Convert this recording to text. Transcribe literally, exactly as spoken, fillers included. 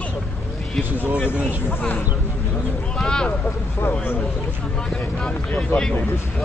Mislim, za ove godine će biti problem.